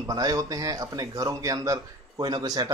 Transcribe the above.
बनाए होते हैं अपने घरों के अंदर, कोई ना कोई सेटअप।